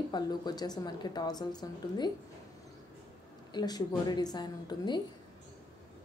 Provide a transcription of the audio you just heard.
పళ్ళుకి వచ్చేసి మనకి టాజల్స్ ఉంటుంది. ఇలా షిబోరి డిజైన్ ఉంటుంది.